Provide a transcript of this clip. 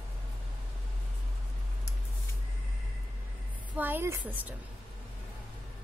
File system.